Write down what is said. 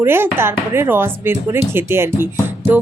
করে তারপরে রস বের করে খেতে আর কি। তো।